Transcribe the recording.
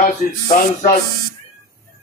सांसद।